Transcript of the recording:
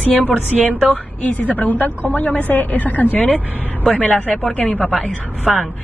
100%. Y si se preguntan cómo yo me sé esas canciones, pues me las sé porque mi papá es fan.